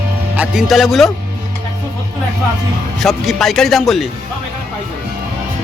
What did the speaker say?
আর তিনতলাগুলো? 170, 180। সব কি পাইকারি দাম বললি? সব এখানে পাইকারি।